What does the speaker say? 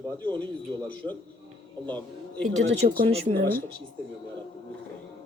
Diyor, onu izliyorlar şu an. Allah'ım. Videoda çok konuşmuyorum. Başka bir şey istemiyorum ya Rabbim, lütfen.